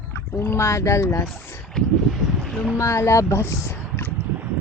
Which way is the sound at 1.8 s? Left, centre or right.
Centre.